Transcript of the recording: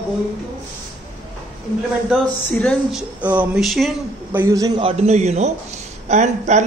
Going to implement the syringe machine by using Arduino Uno, and